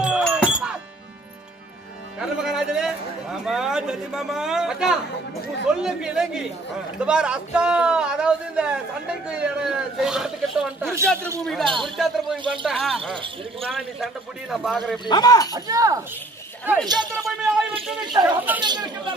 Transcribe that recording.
கர்ண மகாராஜனே, மாமா ஜல்லி மாமா, மச்சான், உன் சொல்லுக்கு இணங்கி இந்த மாதிரி அஸ்தா, அதாவது இந்த சண்டைக்கு கிட்ட வந்துட்டேன். குருஷேத்திர பூமிடா. குருஷேத்திர பூமி வந்துட்டேன். இதுக்கு மேல நீ சண்டை புடி, நான் பாக்குறேன் எப்படி. மாமா ஐயா, குருஷேத்திர பூமி ஆகிவிட்டது.